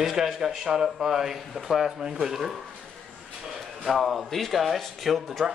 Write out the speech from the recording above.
These guys got shot up by the Plasma Inquisitor. These guys killed the